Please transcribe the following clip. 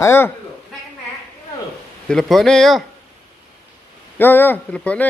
Ayo. Dilebokne yo. Yo yo, dilebokne.